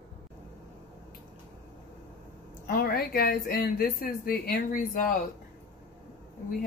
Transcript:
Alright guys, and this is the end result. We